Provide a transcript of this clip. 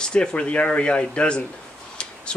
Stiff where the REI doesn't. So